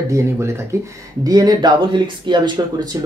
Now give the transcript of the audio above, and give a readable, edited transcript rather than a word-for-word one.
DNA বলে থাকি। DNA double helix কি আবিষ্কার করেছিল?